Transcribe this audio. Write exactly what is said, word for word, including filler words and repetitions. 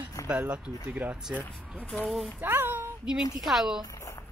Bella a tutti, grazie. Ciao ciao. Ciao! Dimenticavo.